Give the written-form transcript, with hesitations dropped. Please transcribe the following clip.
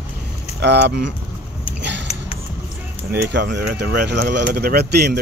And there you come, the red, look at the red theme.